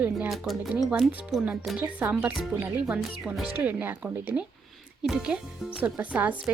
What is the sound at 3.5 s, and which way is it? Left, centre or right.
Speech, right.